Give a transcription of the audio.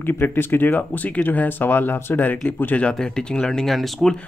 की प्रैक्टिस कीजिएगा, उसी के जो है सवाल आपसे डायरेक्टली पूछे जाते हैं। Teaching learning and school.